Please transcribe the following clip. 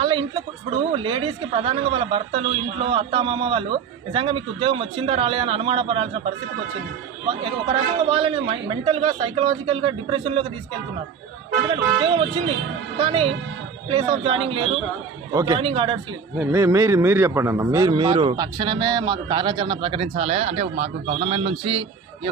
వాళ్ళ ఇంట్లో ఇప్పుడు లేడీస్కి ప్రధానంగా వాళ్ళ భర్తలు, ఇంట్లో అత్తామామ వాళ్ళు నిజంగా మీకు ఉద్యోగం వచ్చిందా రాలేదా అని అనుమానపడాల్సిన పరిస్థితికి వచ్చింది. ఒక రకంగా వాళ్ళని మెంటల్గా, సైకలాజికల్గా డిప్రెషన్లోకి తీసుకెళ్తున్నారు. ఎందుకంటే ఉద్యోగం వచ్చింది కానీ place of joining లేదు, జాయినింగ్ ఆర్డర్స్ లేదు. మీరు చెప్పండి అన్న, మీరు తక్షణమే మాకు కార్యాచరణ ప్రకటించాలి. అంటే మాకు గవర్నమెంట్ నుంచి.